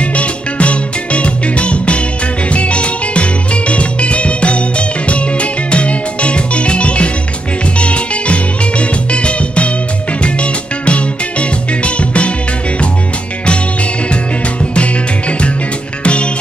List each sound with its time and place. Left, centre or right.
0.0 s music: left
14.6 s music: left